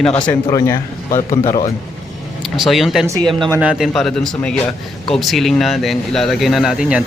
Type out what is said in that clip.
Pinakasentro niya papunta roon. So yung 10 cm naman natin para dun sa may cove ceiling natin, ilalagay na natin yan.